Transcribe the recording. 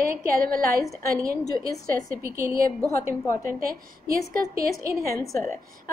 कैरमलाइज्ड onion जो इस recipe के लिए बहुत इंपॉर्टेंट है, ये इसका टेस्ट इन्हेंसर है।